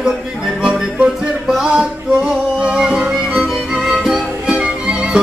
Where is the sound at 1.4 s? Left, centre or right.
Centre.